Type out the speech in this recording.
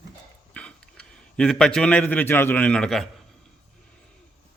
ఇది పచ్చి ఉన్న రీతిలో ఇచ్చినాడు చూడండి నడక.